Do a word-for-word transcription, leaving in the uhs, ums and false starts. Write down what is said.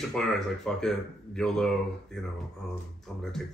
The point where I was like, fuck it, YOLO, you know, um, I'm gonna take